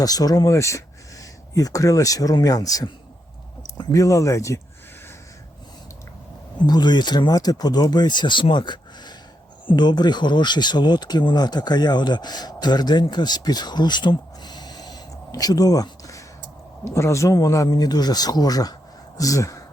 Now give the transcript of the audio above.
Засоромилась і вкрилась рум'янцем. Біла леді. Буду її тримати, подобається смак. Добрий, хороший, солодкий, вона така ягода тверденька, з підхрустом. Чудова. Разом вона мені дуже схожа з